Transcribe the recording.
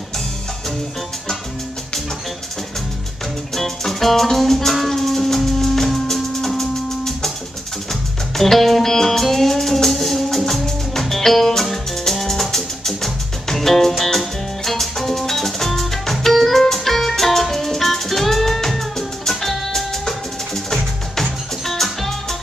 (no speech)